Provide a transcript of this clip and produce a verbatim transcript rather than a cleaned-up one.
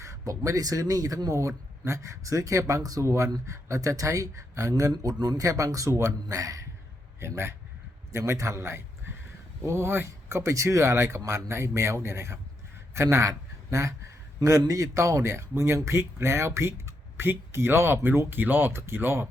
บอกไม่ได้ซื้อหนี้ทั้งหมดนะซื้อแค่บางส่วน เราจะใช้เงินอุดหนุนแค่บางส่วนนะ เห็นไหม ยังไม่ทันไร โอ้ยก็ไปเชื่ออะไรกับมันนะไอ้แมวเนี่ยนะครับ ขนาดนะเงินดิจิตอลเนี่ยมึงยังพลิกแล้วพลิกพลิกกี่รอบไม่รู้กี่รอบต่อกี่รอบ